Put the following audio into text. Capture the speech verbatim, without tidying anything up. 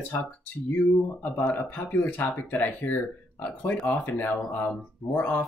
Talk to you about a popular topic that I hear uh, quite often now, um, more often.